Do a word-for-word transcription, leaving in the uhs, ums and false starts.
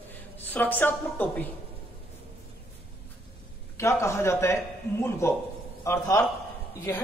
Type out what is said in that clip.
सुरक्षात्मक टोपी क्या कहा जाता है? मूल गोप, अर्थात यह।